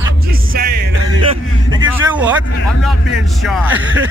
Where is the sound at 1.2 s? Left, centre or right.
Centre.